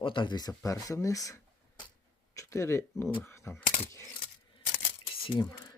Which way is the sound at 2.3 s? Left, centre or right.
Left.